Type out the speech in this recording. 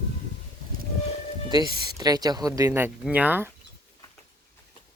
Десь 3-я година дня.